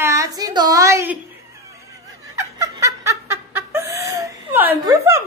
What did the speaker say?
Assim dói. Mãe, por favor.